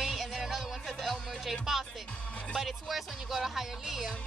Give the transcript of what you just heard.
And then another one says Elmer J. Faucett. But it's worse when you go to Hialeah.